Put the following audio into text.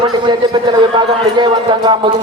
సేద్యపెద్దల విభాగం విజయవంతంగా ముగింది.